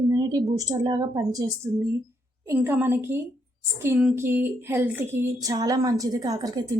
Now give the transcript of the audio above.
Immunity booster లాగా పనిచేస్తుంది. ఇంకా మనకి స్కిన్కి, హెల్త్కి చాలా మంచిది కాకరకాయ.